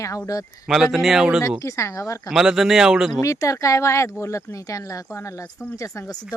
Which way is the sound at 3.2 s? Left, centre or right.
Left.